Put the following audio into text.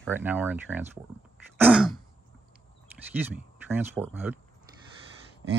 Right now we're in transport, excuse me, transport mode.